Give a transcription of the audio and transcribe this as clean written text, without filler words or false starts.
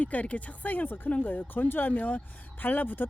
그러니까 이렇게 착상해서 크는 거예요. 건조하면 달라붙었.